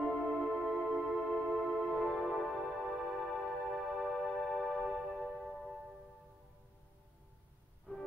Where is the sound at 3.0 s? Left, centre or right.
Centre.